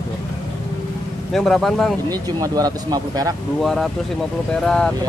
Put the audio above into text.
Yang berapaan, Bang? Ini cuma 250 perak. 250 perak. Iya.